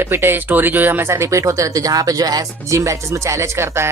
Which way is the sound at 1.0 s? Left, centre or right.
Right.